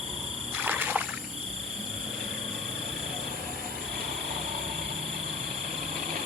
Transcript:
(no speech)